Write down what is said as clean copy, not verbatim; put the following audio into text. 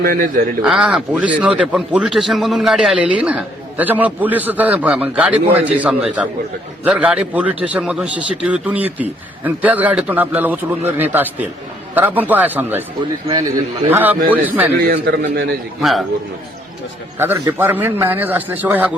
Manage झालेली होती. हा, पोलीस नव्हते, पण पोलीस स्टेशन मधून गाडी आलेली आहे ना, त्याच्यामुळे पोलीस तर गाडी कोणाची समजायचं आपण? जर गाडी पोलीस स्टेशन मधून सीसीटीव्हीतून येते आणि त्याच गाडीतून आपल्याला उचलून जर नेत असतील तर आपण काय समजायचं? Police manager. हा, पोलीस मॅनेज. सगळी यंत्रणा मॅनेज वरूनच. का तर डिपार्टमेंट मॅनेज असल्याशिवाय ह्या.